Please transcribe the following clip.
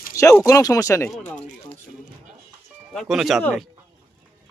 সে কোনো সমস্যা নেই, কোনো চাপ নেই।